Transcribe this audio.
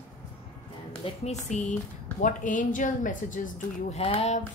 And let me see what angel messages do you have.